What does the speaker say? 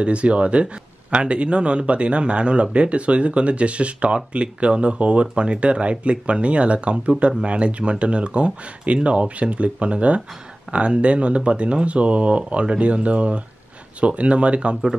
Receive ஆகுது. And இன்னொன்று வந்து பார்த்தீங்கன்னா manual update. So இதுக்கு வந்து ஜஸ்ட் ஸ்டார்ட் கிளிக்கை வந்து ஹோவர் பண்ணிவிட்டு ரைட் கிளிக் பண்ணி அதில் கம்ப்யூட்டர் மேனேஜ்மெண்ட்டுன்னு இருக்கும், இந்த ஆப்ஷன் கிளிக் பண்ணுங்கள். அண்ட் then வந்து பார்த்தீங்கன்னா ஸோ ஆல்ரெடி வந்து ஸோ இந்த மாதிரி கம்ப்யூட்டர்